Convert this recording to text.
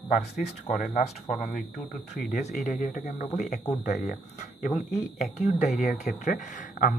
Persist করে, last for only 2 to 3 days, এই ডায়রিয়াটাকে আমরা বলি অ্যাকিউট ডায়রিয়া। এবং এই অ্যাকিউট ডায়রিয়ার ক্ষেত্রে আমরা